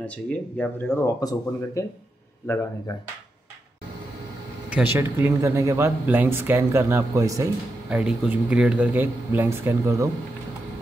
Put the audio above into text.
चाहिए, गैप रहेगा तो वापस ओपन करके लगाने का है। कैसेट क्लीन करने के बाद ब्लैंक स्कैन करना है आपको, ऐसे ही आईडी कुछ भी क्रिएट करके एक ब्लैंक स्कैन कर दो।